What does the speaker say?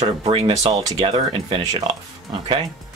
Sort of bring this all together and finish it off, okay?